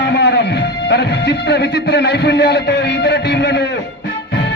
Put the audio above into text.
రామారం తన చిత్ర విచిత్ర నైపుణ్యాలతో ఇతర టీంలను.